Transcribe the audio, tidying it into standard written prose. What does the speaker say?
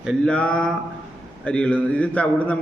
എല്ലാ അരികളും ഇത് തവിട്.